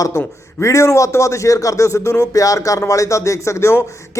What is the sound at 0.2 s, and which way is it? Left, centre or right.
A man's voice, left.